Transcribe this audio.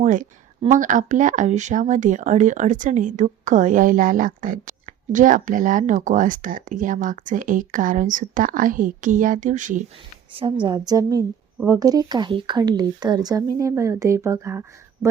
मुळे मग आपल्या आयुष्यामध्ये अडीअडचणी, दुःख यायला लागतात, जे आपल्याला नको असतात. यामागचं एक कारणसुद्धा आहे की या दिवशी समजा जमीन वगैरे काही खणली तर जमिनीमध्ये बघा.